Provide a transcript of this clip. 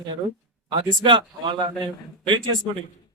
ఆ దిశగా వాళ్ళని బేస్ చేసుకుని.